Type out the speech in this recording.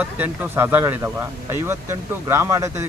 58 ಸಾಜಾಗಳಿದಾವೆ, 58 ಗ್ರಾಮ ಆಡಳಿತ.